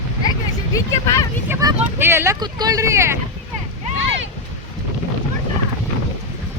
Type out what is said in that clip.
ಏ, ಎಲ್ಲ ಕುತ್ಕೊಳ್ರಿ.